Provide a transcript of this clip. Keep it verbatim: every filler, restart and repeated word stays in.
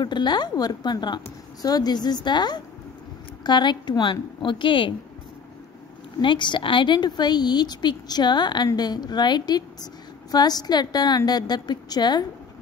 கம்ப்யூட்டரில் work பண்ணுறான். So this is the correct one. Okay. Next, identify each picture and write its first letter under the picture.